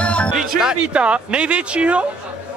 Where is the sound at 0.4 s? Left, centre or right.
Centre.